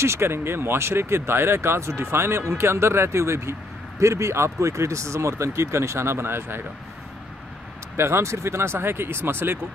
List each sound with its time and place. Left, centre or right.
0.0 s speech: right
7.9 s speech: right